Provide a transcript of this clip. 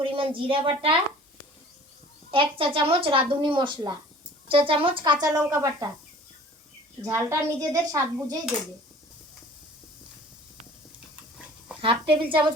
পরিমাণ জিরা বাটা, 1 চা চামচ রাঁধুনি মশলা, চা চামচ কাঁচা লঙ্কা বাটা। ঝালটা নিজেদের স্বাদ বুঝেই দেবে। হাফ টেবিল চামচ।